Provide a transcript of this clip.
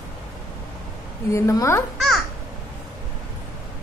இது என்னம்மா?